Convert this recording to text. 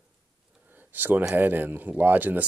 Just going ahead and lodge in the